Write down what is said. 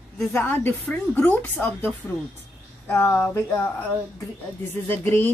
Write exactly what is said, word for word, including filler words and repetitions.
These are different groups of the fruits. Uh, we, uh, uh, this is a grain.